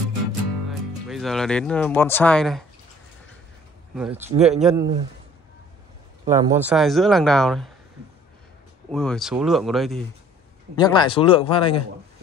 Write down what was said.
Bây giờ là đến bonsai này. Nghệ nhân làm bonsai giữa làng đào này. Ui ôi, số lượng ở đây thì nhắc lại số lượng phát anh ơi.